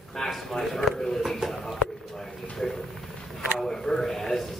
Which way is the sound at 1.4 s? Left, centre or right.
Centre.